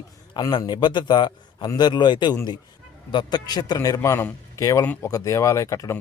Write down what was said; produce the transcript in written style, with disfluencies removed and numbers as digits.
అన్న నిబద్ధత అందరిలో అయితే ఉంది. దత్తక్షేత్ర నిర్మాణం కేవలం ఒక దేవాలయ కట్టడం.